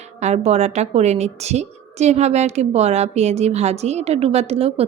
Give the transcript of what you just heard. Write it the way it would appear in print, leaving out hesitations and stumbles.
আর বড়াটা করে নিচ্ছি। যেভাবে আর কি বড়া পেঁয়াজি ভাজি, এটা ডুবা তেলেও।